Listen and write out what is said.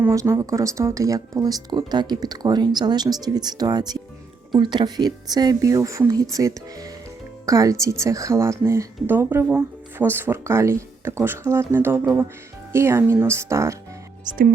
Можна використовувати як по листку, так і під корінь, в залежності від ситуації. Ультрафіт – це біофунгіцид, кальцій – це хелатне добриво, фосфор, калій – також хелатне добриво і аміностар.